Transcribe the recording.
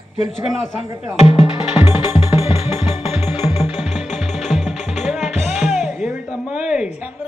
తెలుసుకున్న సంగతి. ఏమిటమ్మాయి?